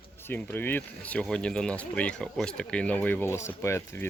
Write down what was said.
Всім привіт! Сьогодні до нас приїхав ось такий новий велосипед від